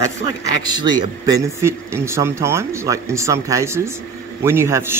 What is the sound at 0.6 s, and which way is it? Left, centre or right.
Speech, centre.